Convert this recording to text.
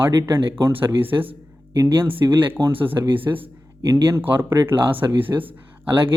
Audit and Account Services, Indian Civil Accounts Services, Indian Corporate Law Services, అలాగే.